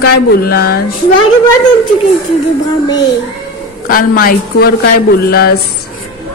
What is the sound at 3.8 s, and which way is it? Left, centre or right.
A woman's voice, left.